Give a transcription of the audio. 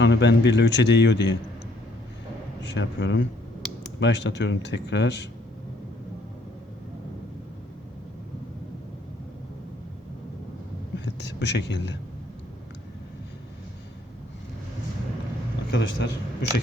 Ben 1 ile 3'e değiyor diye şey yapıyorum. Başlatıyorum tekrar. Evet, bu şekilde. Arkadaşlar bu şekilde.